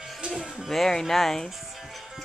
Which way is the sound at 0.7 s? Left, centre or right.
Centre.